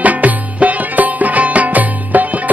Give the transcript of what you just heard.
(no speech)